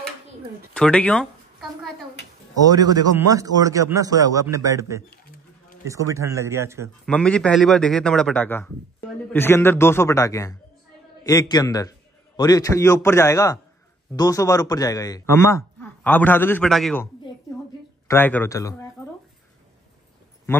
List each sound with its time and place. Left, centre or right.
0.7 s a man's voice: centre
2.7 s a man's voice: centre
7.1 s a man's voice: centre